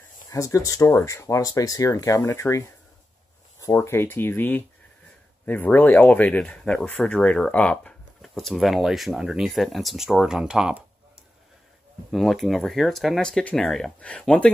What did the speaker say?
Has good storage, a lot of space here in cabinetry, 4K TV. They've really elevated that refrigerator up to put some ventilation underneath it and some storage on top. And looking over here, it's got a nice kitchen area. One thing